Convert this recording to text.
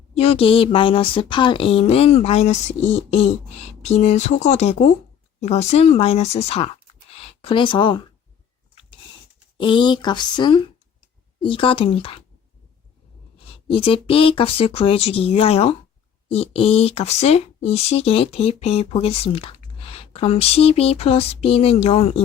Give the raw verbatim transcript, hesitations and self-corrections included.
육 에이 마이너스 팔 에이는 마이너스 이 에이, b는 소거되고 이것은 마이너스 사. 그래서 a 값은 이가 됩니다. 이제 b의 값을 구해주기 위하여 이 a 값을 이 식에 대입해 보겠습니다. 그럼 십이 플러스 b는 영.